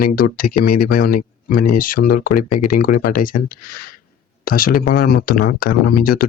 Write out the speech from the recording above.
দূর থেকে মেহেদী ভাই অনেক মানে সুন্দর করে প্যাকেটিং করে পাঠাইছেন। তো আসলে বলার মতো না, কারণ আমি যত।